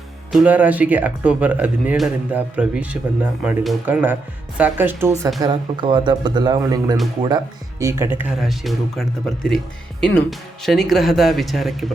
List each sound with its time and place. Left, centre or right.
0.3 s speech: centre
5.4 s speech: centre